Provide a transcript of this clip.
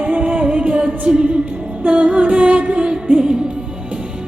곁을 떠나갈 때.